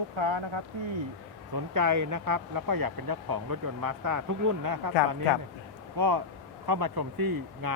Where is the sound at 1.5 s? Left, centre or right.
Right.